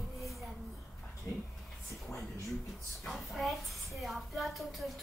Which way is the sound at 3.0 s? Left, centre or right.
Centre.